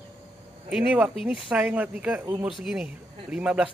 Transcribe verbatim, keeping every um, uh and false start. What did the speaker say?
Ini waktu ini saya ngeliat Nika umur segini, lima belas.